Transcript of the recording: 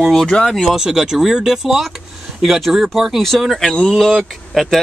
Four-wheel drive, and you also got your rear diff lock, you got your rear parking cylinder, and look at that.